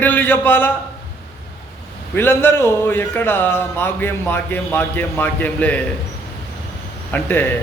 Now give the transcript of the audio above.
చెప్పాలా? వీళ్ళందరూ ఎక్కడ మాకేం మాకేం మాకేం మాకేంలే అంటే.